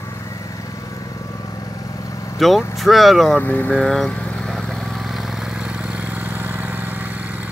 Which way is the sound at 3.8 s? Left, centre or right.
Centre.